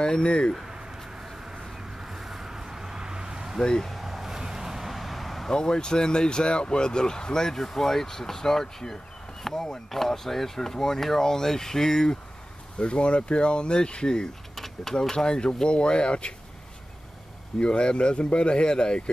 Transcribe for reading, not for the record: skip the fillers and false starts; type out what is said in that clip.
Brand new. They always send these out with the ledger plates that starts your mowing process. There's one here on this shoe. There's one up here on this shoe. If those things are wore out, you'll have nothing but a headache.